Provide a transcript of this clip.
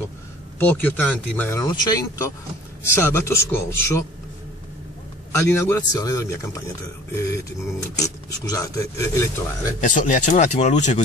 Pochi o tanti, ma erano 100, sabato scorso all'inaugurazione della mia campagna elettorale. Adesso le accendo un attimo la luce così.